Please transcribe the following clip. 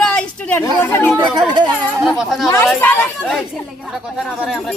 Student. আমরা কথা না বাড়াই, আমরা কথা না বাড়াই, আমরা।